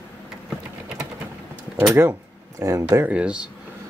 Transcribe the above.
There we go. And there is